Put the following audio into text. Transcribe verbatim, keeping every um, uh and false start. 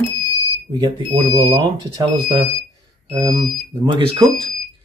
We get the audible alarm to tell us the, um, the mug is cooked.